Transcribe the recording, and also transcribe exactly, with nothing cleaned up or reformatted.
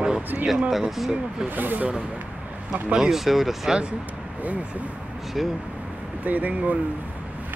Ya Sí, más está con sebo. Más No, sebo glacial. Ah, sí. Bueno, ¿en serio? Sí. Este que tengo el.